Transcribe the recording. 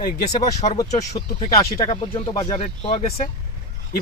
গেছে বা সর্বোচ্চ 70 থেকে 80 টাকা পর্যন্ত বাজার রেট পাওয়া গেছে।